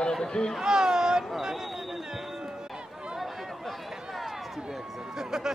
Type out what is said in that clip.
Oh, no, no, no, no, no. It's too bad because.